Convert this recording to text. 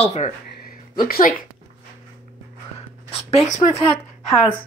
Over. Looks like Big Smurfette has